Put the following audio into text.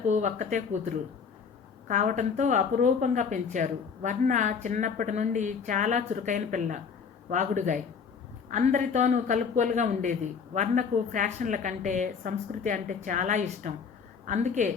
ఒక్కతే కూతురు కావటంతో అపురూపంగా పెంచారు. వర్ణ చిన్నప్పటి నుండి చాలా చురుకైన పిల్ల, వాగుడుగాయ్. అందరితోనూ కలుపుకోలుగా ఉండేది. వర్ణకు ఫ్యాషన్ల కంటే సంస్కృతి అంటే చాలా ఇష్టం. అందుకే.